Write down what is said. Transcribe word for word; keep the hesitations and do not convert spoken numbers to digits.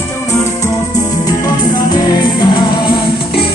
Un acto en contra de ella.